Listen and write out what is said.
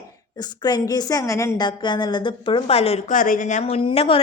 Scrunchies എങ്ങനെ ഉണ്ടാക്കുക എന്നുള്ളത് ഇപ്പോഴും പലർക്കും അറിയില്ല. ഞാൻ മുന്നേ കുറേ